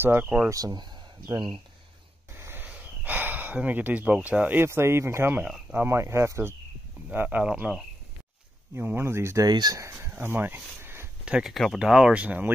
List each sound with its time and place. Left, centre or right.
0.0 s speech: right
0.5 s speech: right
2.3 s a sound: right
4.6 s speech: right
7.2 s speech: centre
8.7 s speech: right
9.5 s speech: right
9.8 s speech: right
11.2 s speech: centre
11.5 s speech: centre; by 12.5 s right